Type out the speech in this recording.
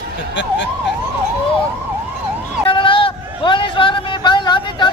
Police వారు మీపై లాఠీ.